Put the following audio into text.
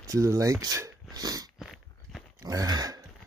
To the lakes.